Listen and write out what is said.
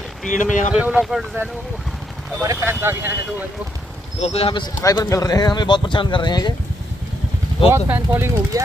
भीड़ में यहाँ पे। हेलो व्लॉगर्स, हेलो, हमारे फैंस आ गए हैं। हेलो हेलो दोस्तों, यहाँ पे सब्सक्राइबर मिल रहे हैं, हमें बहुत परेशान कर रहे हैं ये। बहुत फैन फॉलोइंग हो गई है।